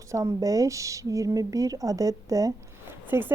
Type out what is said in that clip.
95, 21 adet de.